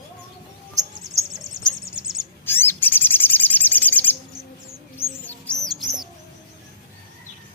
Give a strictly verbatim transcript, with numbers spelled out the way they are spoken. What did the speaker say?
(no speech)